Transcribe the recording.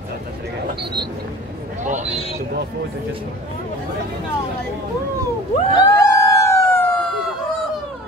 To go forward to just.